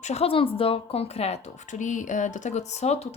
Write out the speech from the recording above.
Przechodząc do konkretów, czyli do tego, co tutaj